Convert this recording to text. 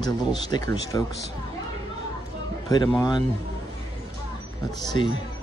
Little stickers, folks. Put them on. Let's see.